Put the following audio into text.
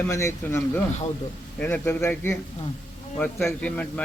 ಮನೆ ಇತ್ತು ನಮ್ಮದು. ಹೌದು. ಎಲ್ಲ ತೆಗೆದಾಕಿ ಹೊಸದಾಗಿ ಸಿಮೆಂಟ್.